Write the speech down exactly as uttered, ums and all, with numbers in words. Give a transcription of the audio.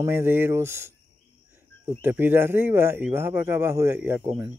Comederos. Usted pide arriba y baja para acá abajo y a comer.